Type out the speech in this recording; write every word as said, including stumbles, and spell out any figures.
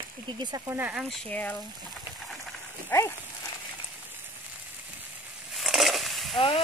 Igigisa ko na ang shell. Ay! Oh!